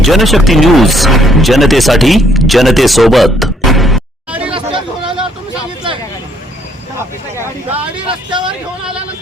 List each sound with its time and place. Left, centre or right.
0.0 s speech: centre
4.5 s chatter: centre
7.8 s vehicle: centre
8.4 s vehicle: centre